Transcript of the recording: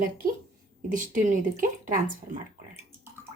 ಅವಲಕ್ಕಿ ಇದಿಷ್ಟನ್ನು ಇದಕ್ಕೆ ಟ್ರಾನ್ಸ್ಫರ್ ಮಾಡ್ಕೊಳ್ಳೋಣ.